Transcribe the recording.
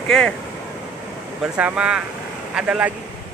Oke, bersama ada lagi.